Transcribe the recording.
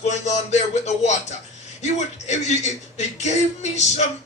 Going on there with the water. He gave me some.